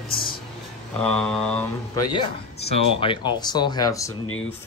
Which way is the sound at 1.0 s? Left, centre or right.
Centre.